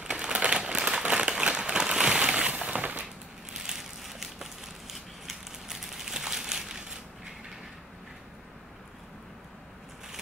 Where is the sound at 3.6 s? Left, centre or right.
Centre.